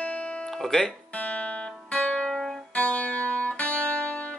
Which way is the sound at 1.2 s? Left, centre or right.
Left.